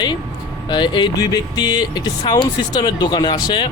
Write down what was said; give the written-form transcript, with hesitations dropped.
এই দুই ব্যক্তি একটি সাউন্ড সিস্টেমের দোকানে আসে।